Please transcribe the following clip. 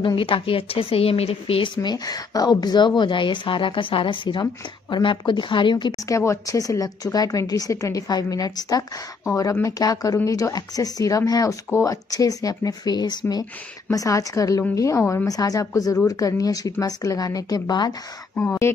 दूंगी ताकि अच्छे से ये मेरे फेस में ऑब्जर्व हो जाए ये सारा का सारा सीरम। और मैं आपको दिखा रही हूँ कि क्या वो अच्छे से लग चुका है 20 से 25 मिनट्स तक। और अब मैं क्या करूँगी, जो एक्सेस सीरम है उसको अच्छे से अपने फेस में मसाज कर लूँगी। और मसाज आपको ज़रूर करनी है शीट मास्क लगाने के बाद। और